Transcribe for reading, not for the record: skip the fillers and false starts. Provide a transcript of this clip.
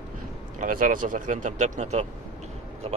Ale zaraz za zakrętem depnę, to.